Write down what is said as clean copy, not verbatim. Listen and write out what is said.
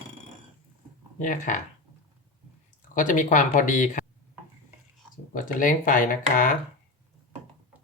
เนี่ยค่ะ ก็จะมีความพอดีค่ะ ก็จะเร่งไฟนะคะ